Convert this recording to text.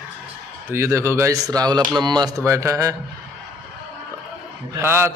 तो ये देखो गाइस, राहुल अपना मस्त बैठा है। हाँ।